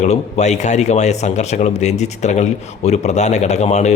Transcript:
വൈകാരികമായ സംഘർഷങ്ങളും രഞ്ജിത്ത് ചിത്രങ്ങളിൽ ഒരു പ്രധാന ഘടകമാണ്.